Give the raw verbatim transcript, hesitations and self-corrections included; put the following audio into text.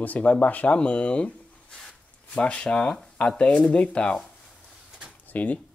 Você vai baixar a mão, baixar até ele deitar, ó. Cid?